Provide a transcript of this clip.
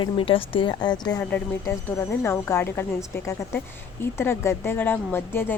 Metres, 300 metres ದೂರನೇ ನಾವು ಗಾಡಿಗಳು ನಿಲ್ಲಿಸಬೇಕಾಗತ್ತೆ. ಈ ಥರ ಗದ್ದೆಗಳ ಮಧ್ಯದಲ್ಲಿ.